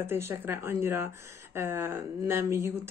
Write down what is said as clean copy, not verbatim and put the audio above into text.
Annyira nem jut.